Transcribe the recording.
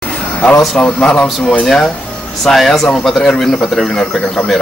Halo, selamat malam semuanya. Saya sama Pater Erwin, Pater Erwin harus pegang kamera.